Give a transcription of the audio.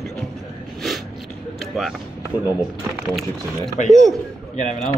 Wow. Put normal corn chips in there. Wait, you're gonna have another